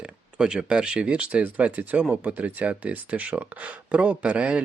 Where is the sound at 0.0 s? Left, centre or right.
Centre.